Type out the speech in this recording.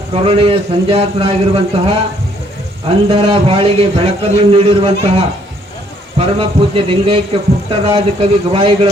ಕರುಣೆಯ ಸಂಜಾತರಾಗಿರುವಂತಹ, ಅಂಧರ ಬಾಳಿಗೆ ಬೆಳಕನ್ನು ನೀಡಿರುವಂತಹ ಪರಮ ಪೂಜ್ಯ ಲಿಂಗೈಕ್ಯ ಪುಟ್ಟರಾಜ ಕವಿ ಗವಾಯಿಗಳ.